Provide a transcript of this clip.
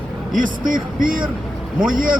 І з тих пір моє